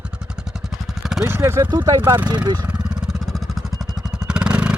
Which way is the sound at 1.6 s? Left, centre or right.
Right.